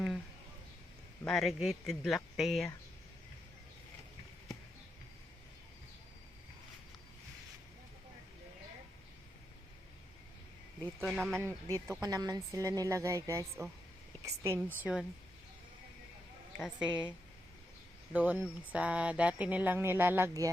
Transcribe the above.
Variegated lactea. Dito ko naman sila nilagay, guys, oh, extension. Kasi doon sa dati nilang nilalagyan.